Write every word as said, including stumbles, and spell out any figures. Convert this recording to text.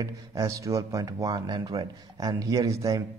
As twelve point one Android. And here is the